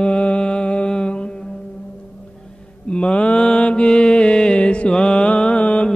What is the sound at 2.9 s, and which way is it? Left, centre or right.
Mantra, left.